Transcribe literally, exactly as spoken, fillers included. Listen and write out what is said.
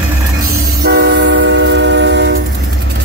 (no speech)